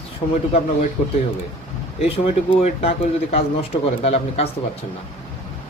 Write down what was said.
সময়টুকু আপনার ওয়েট করতেই হবে। এই সময়টুকু ওয়েট না করে যদি কাজ নষ্ট করেন, তাহলে আপনি কাজ তো পাচ্ছেন না।